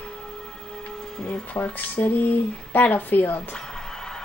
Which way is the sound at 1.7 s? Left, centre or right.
Left.